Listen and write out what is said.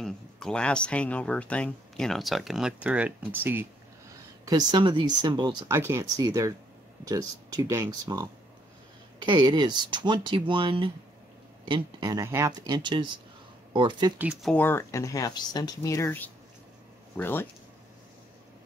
Glass hangover thing, you know, so I can look through it and see. Because some of these symbols I can't see, they're just too dang small. Okay, it is 21 and a half inches or 54 and a half centimeters. Really?